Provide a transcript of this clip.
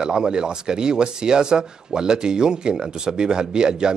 العمل العسكري والسياسة والتي يمكن أن تسببها البيئة الجامعية.